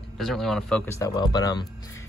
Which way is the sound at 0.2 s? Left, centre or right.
Centre.